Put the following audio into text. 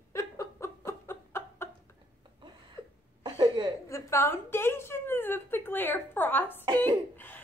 Okay. The foundation is a thick layer of frosting.